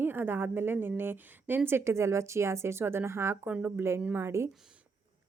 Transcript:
ಅದಾದಮೇಲೆ ನಿನ್ನೆ ನೆನೆಸಿಟ್ಟಿದ್ದೆ ಅಲ್ವಾ ಚಿಯಾ ಸೀಡ್ಸು, ಅದನ್ನು ಹಾಕ್ಕೊಂಡು ಬ್ಲೆಂಡ್ ಮಾಡಿ.